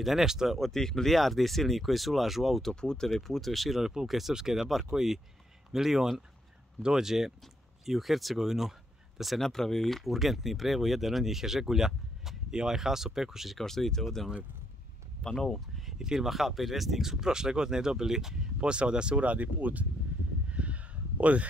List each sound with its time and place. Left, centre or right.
0.0 s speech: centre
0.6 s speech: centre
2.7 s speech: centre
3.2 s speech: centre
13.6 s speech: centre
16.0 s speech: centre; by 19.9 s right
20.4 s a sound: right